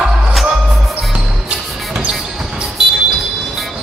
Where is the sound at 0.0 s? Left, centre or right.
Centre.